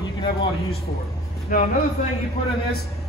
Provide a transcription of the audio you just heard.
You can have a lot of use for it. Now another thing he put in this